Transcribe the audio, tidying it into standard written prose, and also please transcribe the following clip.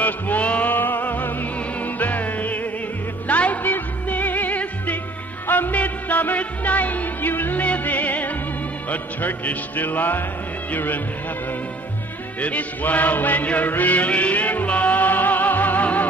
Just one day. Life is mystic, a midsummer's night you live in. A Turkish delight, you're in heaven. It's swell when you're really in love.